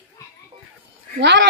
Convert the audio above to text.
यार।